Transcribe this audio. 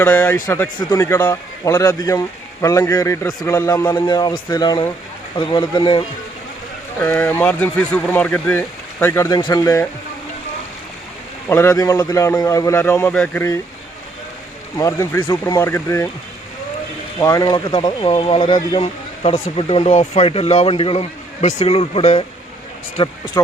Aisha Tex തുണിക്കട വളരെയധികം വെള്ളം കയറി ഡ്രസ്സുകളെല്ലാം നനഞ്ഞ അവസ്ഥയിലാണ്. അതുപോലെ തന്നെ margin free super market Thycaud ജംഗ്ഷനിലെ വളരെയധികം വെള്ളത്തിലാണ്. അതുപോലെ Aroma bakery, margin free super market വാഹനങ്ങളൊക്കെ വളരെയധികം തടസ്സപ്പെട്ടുകൊണ്ട് ഓഫായിട്ട് എല്ലാ വണ്ടികളും ബസ്സുകൾ ഉൾപ്പെടെ സ്റ്റോപ്പ്.